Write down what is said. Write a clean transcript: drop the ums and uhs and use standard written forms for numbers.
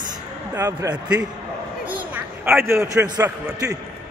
Dobra, ti? Dina. Ajde da čujem svakoga, ti?